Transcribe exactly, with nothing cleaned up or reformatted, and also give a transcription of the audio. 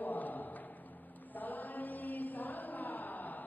Salani Samba.